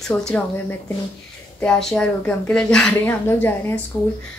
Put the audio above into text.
सोच रहा हूँ मैं इतनी तैयार श्यार होकर हम किधर जा रहे हैं। हम लोग जा रहे हैं स्कूल।